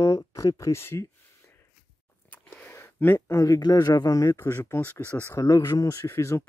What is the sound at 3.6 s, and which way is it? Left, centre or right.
Speech, left.